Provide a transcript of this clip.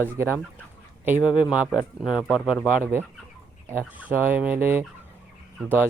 গ্রাম, এইভাবে মাপ পরপর বাড়বে। 100 ml 10।